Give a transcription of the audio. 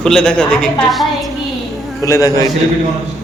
খুলে দেখো দেখি একটু, খুলে দেখো একটু।